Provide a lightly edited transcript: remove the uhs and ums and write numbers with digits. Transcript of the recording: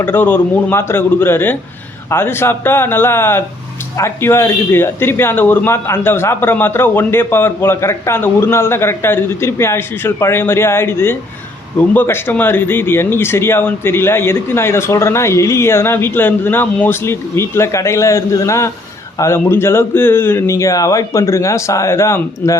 பண்ணுறவர் ஒரு 3 மாத்திரை கொடுக்குறாரு. அது சாப்பிட்டா நல்லா ஆக்டிவாக இருக்குது. திருப்பி அந்த ஒரு அந்த சாப்பிட்ற மாத்திரை 1 டே பவர் போல் கரெக்டாக அந்த ஒரு நாள் தான் கரெக்டாக இருக்குது. திருப்பி ஆஸ் யூஷுவல் பழைய மாதிரியே ஆகிடுது. ரொம்ப கஷ்டமாக இருக்குது. இது என்றைக்கு சரியாகும்னு தெரியல. எதுக்கு நான் இதை சொல்கிறேன்னா, எலி எதனா வீட்டில் இருந்ததுன்னா, மோஸ்ட்லி வீட்டில் கடையில் இருந்ததுன்னா அதை முடிஞ்ச அளவுக்கு நீங்கள் அவாய்ட் பண்ணுறீங்க. அதான் இந்த.